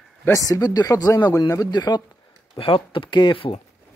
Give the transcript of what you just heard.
بس اللي بده يحط زي ما قلنا، بده يحط بحط بكيفه.